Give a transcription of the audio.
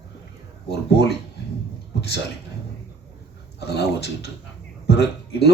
ஒரு போலி புத்திசாலி. அதை நான் வச்சுக்கிட்டு பிறகு இன்னும்.